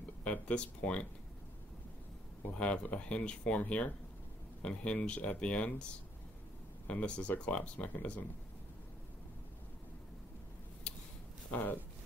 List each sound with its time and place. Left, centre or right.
0.2 s speech: left
2.5 s speech: centre
10.9 s a sound: centre
11.5 s speech: left